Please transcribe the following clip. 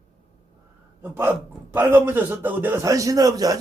빨간 모자 썼다고 내가 산신 할아버지 하지.